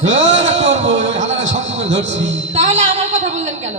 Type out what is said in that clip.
করবো, ওই হালারা শক্ত করে ধরছি। তাহলে আমার কথা বললেন কেন?